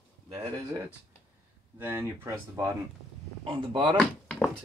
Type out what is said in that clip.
That is it. Then you press the button on the bottom.